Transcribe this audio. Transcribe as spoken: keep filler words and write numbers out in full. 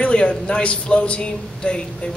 Really a nice flow team. They they.